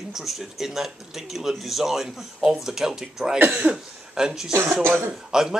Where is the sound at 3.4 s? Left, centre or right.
Right.